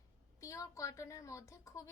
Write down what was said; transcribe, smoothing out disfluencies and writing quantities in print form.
Pure কটনের মধ্যে খুবই।